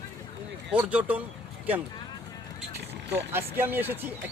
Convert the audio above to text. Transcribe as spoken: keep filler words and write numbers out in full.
পর্যটন কেন্দ্র। তো আজকে আমি এসেছি।